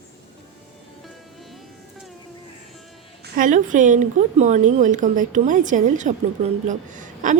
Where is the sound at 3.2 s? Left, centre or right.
Right.